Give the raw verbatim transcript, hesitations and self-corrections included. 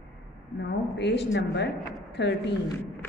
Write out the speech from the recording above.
Now page number thirteen.